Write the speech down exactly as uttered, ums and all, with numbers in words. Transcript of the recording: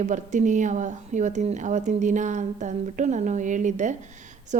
ಬರ್ತೀನಿ ಅವ ಇವತ್ತಿನ ಅವತ್ತಿನ ದಿನ ಅಂತ ಅಂದ್ಬಿಟ್ಟು ನಾನು ಹೇಳಿದ್ದೆ. ಸೊ.